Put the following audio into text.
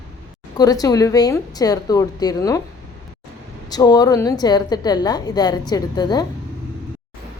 കുറച്ച് ഉലുവയും ചേർത്ത് കൊടുത്തിരുന്നു. ചോറൊന്നും ചേർത്തിട്ടല്ല ഇത് അരച്ചെടുത്തത്.